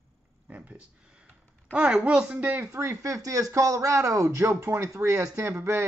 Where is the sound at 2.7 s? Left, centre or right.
Right.